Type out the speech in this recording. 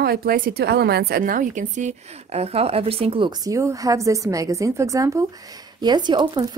I place it two elements, and now you can see how everything looks. You have this magazine, for example. Yes, you open.